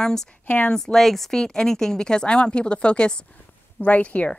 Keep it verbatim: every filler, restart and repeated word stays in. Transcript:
Arms, hands, legs, feet, anything, because I want people to focus right here.